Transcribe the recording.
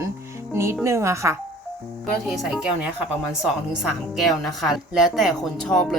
นิดนึงอะค่ะ ก็เทใส่แก้วนี้ค่ะ ประมาณ 2-3 แก้วนะคะ แล้วแต่คนชอบเลย